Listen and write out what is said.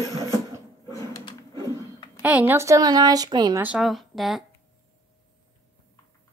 Hey, no stealing ice cream. I saw that.